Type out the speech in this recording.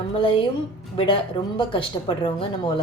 நம்மளையும் விட ரொம்ப கஷ்டப்படுறவங்க நம்ம.